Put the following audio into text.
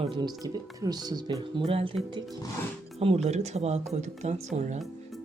Gördüğünüz gibi pürüzsüz bir hamur elde ettik. Hamurları tabağa koyduktan sonra